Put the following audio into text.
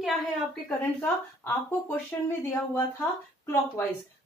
क्या है आपके करंट का, आपको क्वेश्चन में दिया हुआ था क्लॉकवाइज।